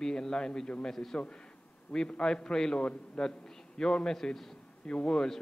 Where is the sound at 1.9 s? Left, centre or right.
Left.